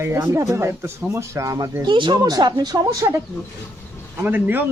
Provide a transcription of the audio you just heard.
এটা কিভাবে হয়? তো সমস্যা আমাদের। কি সমস্যা? আপনার সমস্যাটা কি? আমাদের নিয়ম।